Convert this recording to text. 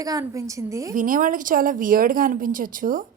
అనిపించింది. వినే వాళ్ళకి చాలా వియర్డ్గా అనిపించవచ్చు.